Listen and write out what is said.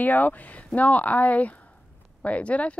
No, wait, did I